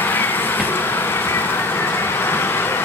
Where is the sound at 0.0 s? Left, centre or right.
Left.